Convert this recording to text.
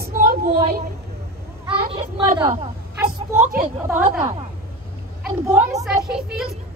Small boy and his mother has spoken about that. And the boy said he feels